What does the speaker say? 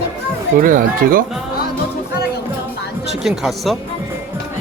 우리는 안 찍어? 치킨 갔어?